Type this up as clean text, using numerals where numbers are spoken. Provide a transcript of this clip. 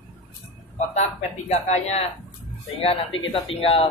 kotak P3K-nya, sehingga nanti kita tinggal